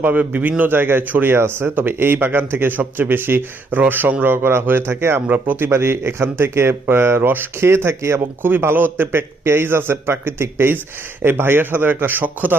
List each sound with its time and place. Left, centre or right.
0.0 s speech: right
8.4 s speech: right